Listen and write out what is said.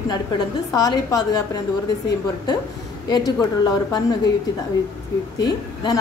அடிப்படையில் வந்து சாலை பாதுகாப்பினை வந்து உறுதி செய்யும் பொருட்டு ஏற்றுக்கொண்டுள்ள ஒரு பன்முக யுக்தி. தென்.